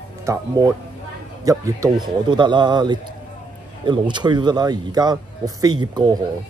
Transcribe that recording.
達摩一葉渡河都得啦，你老吹都得啦。而家我飛葉過河。